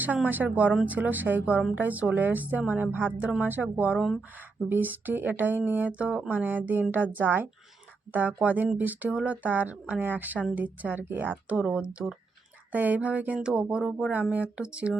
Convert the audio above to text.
বৈশাখ মাসের গরম ছিল, সেই গরমটাই চলে এসছে। মানে ভাদ্র মাসে গরম বৃষ্টি এটাই নিয়ে তো মানে দিনটা যায়। তা কদিন বৃষ্টি হলো তার মানে অ্যাকশান দিচ্ছে আর কি, এত রোদ্দুর। তাই এইভাবে কিন্তু ওপর ওপর আমি একটু চিরুনি।